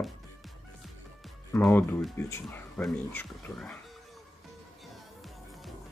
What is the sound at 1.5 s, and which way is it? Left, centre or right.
Speech, centre.